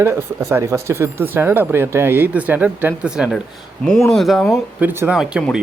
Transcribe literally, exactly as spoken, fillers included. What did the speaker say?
Sorry, first fifth standard, அப்புறம் eighth standard, tenth standard, மூணு இதாகவும் பிரித்து தான் வைக்க முடியும்.